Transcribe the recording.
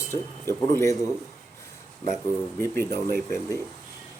ఎప్పుడూ లేదు, నాకు బీపీ డౌన్ అయిపోయింది.